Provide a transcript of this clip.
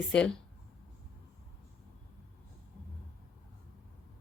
दिसेल.